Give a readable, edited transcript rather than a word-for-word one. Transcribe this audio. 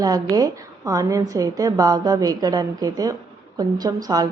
అలాగే ఆనియన్స్ అయితే బాగా వేగడానికి అయితే కొంచెం సాల్ట్.